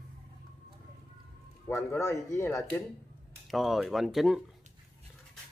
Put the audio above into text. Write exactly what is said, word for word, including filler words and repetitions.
Hoành của nó vị trí này là chín. Rồi hoành chín.